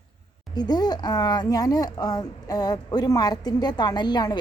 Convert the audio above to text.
ഇത് ഞാൻ ഒരു മരത്തിന്റെ തണലിലാണ്.